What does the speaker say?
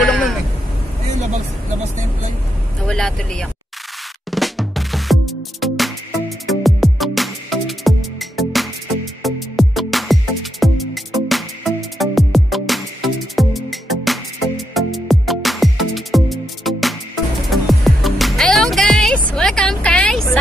Lang nun eh. Ayun, labas na yung fly. Nawala tuloy ako. Hello guys! Welcome kay